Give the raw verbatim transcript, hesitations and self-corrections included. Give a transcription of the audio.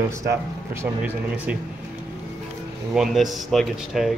Stop for some reason. Let me see. We won this luggage tag.